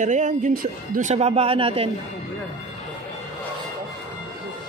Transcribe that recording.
Yan, dun sa babaan natin.